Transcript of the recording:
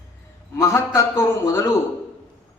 మహత్తత్వము మొదలు.